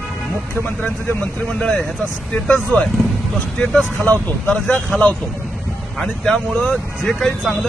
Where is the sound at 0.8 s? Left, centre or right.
Centre.